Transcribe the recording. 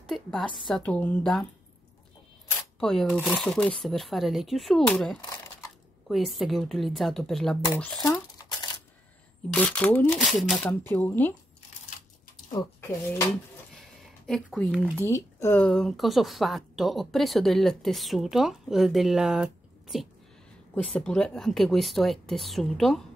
Bassa tonda. Poi avevo preso queste per fare le chiusure, queste che ho utilizzato per la borsa, i bottoni, i fermacampioni. Ok, e quindi cosa ho fatto? Ho preso del tessuto, sì, questo pure, anche questo è tessuto.